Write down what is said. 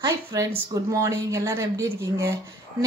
Hi friends, good morning. எல்லோரும் எப்படி இருக்கீங்க?